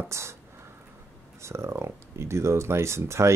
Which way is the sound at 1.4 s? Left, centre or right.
Right.